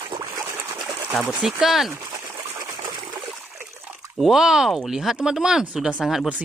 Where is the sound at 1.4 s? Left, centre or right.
Centre.